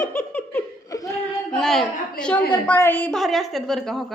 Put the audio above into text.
नाही, शंकरपाळ्या ही भारी असतात बरं का. हो का.